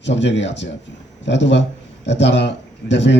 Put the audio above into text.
সব জায়গায় আছে আর কি। হয়তো বা তারা ডেফিনেটলি।